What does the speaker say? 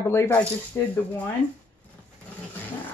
I believe I just did the one.